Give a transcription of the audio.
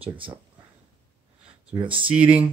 Check this out. So we got seating.